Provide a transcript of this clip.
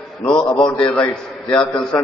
Know about their rights. They are concerned.